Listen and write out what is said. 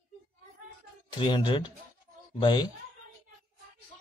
300 by.